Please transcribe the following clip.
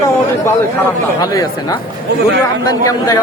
ভালোই, খারাপ না। ভালোই আছে না? গরুর আমদানি কেমন দেখা?